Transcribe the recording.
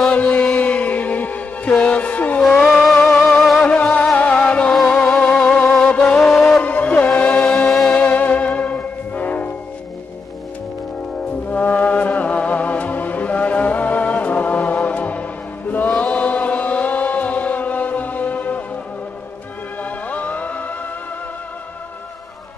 Violini che suonano per te. La, la, la, la, la.